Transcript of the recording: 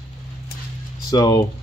So